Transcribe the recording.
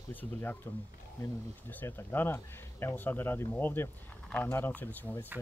Koji su bili aktualni minulih desetak dana. Evo sada radimo ovde, a nadam se da ćemo već.